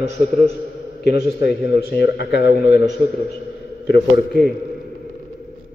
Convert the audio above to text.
Nosotros, ¿qué nos está diciendo el Señor a cada uno de nosotros? ¿Pero por qué?